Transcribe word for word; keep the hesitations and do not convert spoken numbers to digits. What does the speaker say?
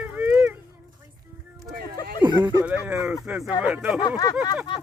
Wala na, susumato.